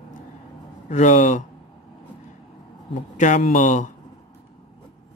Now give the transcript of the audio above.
R 100M.